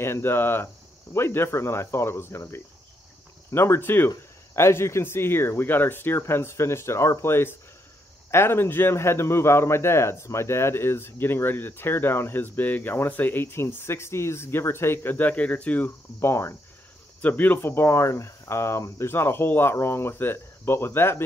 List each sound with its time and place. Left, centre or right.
0.0 s a man's voice: left
16.2 s a man's voice: left
17.2 s speech: left
17.6 s a man's voice: left